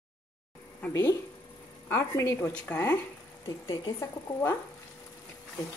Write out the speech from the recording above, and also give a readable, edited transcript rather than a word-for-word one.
अभी 8 मिनट हो चुका है, देखते हैं कैसा कुक हुआ। देखिए।